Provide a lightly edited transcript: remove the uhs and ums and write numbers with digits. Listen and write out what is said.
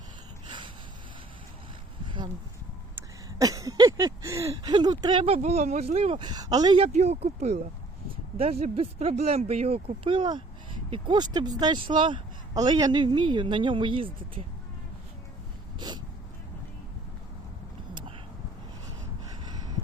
Там. Ну, треба було, можливо, але я б його купила. Даже без проблем би його купила і кошти б знайшла, але я не вмію на ньому їздити.